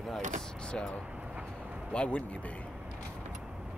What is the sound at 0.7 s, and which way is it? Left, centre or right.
Speech, centre.